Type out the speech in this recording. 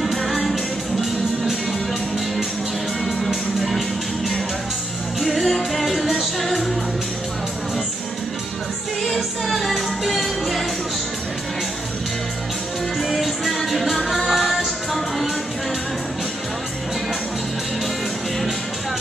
Jöjj kedvesem, hiszen szép szemed könnyes, úgy érzem, mást akarnál.